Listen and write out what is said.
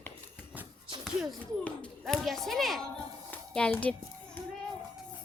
Çekiyoruz videoyu. Lan gelsene. Geldim.